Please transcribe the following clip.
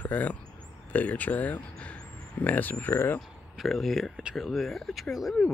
Trail, bigger trail, massive trail, trail here, a trail there, a trail everywhere.